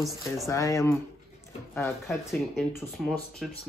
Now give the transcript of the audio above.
As I am cutting into small strips.